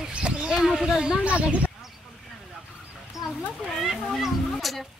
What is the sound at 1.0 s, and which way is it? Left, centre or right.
Speech, right.